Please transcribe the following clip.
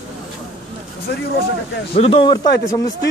Смотри, рожа какая. Ви додому вертайтесь, вам не стидно?